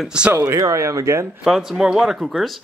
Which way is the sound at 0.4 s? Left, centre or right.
Right.